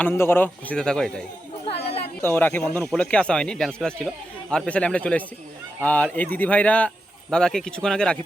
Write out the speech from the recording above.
আনন্দ করো, খুশিতে থাকো, এটাই। তো রাখি বন্ধন উপলক্ষে আসা হয়নি, ড্যান্স ক্লাস ছিল, আর স্পেশালি আমরা চলে এসেছি। আর এই দিদিভাইরা দাদাকে কিছুক্ষণ আগে রাখি।